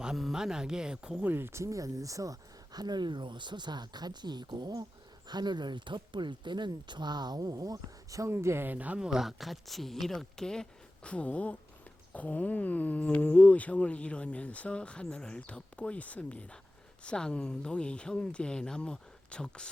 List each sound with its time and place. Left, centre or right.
0.0 s speech: centre
1.2 s speech: right
8.3 s speech: right
9.0 s speech: centre